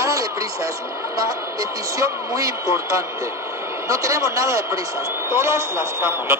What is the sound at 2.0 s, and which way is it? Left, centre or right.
Speech, right.